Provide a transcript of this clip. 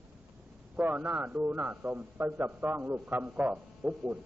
ก็น่าดูน่าชมไปจับต้องลูบคลำก็อบอุ่น